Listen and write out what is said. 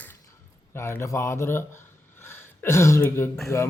ലാലേട്ടന്റെ ഫാദർ ഒരു.